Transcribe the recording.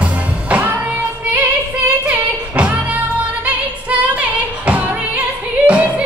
R-E-S-P-E-C-T, find out what it means to me. R-E-S-P-E-C-T.